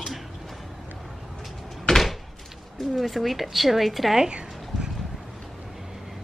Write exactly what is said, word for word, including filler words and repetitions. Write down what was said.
Ooh, it's a wee bit chilly today.